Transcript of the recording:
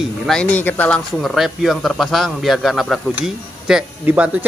Nah, ini kita langsung review yang terpasang biar gak nabrak ruji. Cek, dibantu cek.